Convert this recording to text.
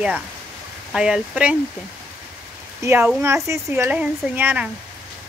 Allá al frente. Y aún así, si yo les enseñara.